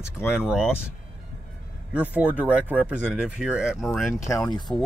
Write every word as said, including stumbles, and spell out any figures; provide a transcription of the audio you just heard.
It's Glenn Ross, your Ford Direct representative here at Marin County Ford.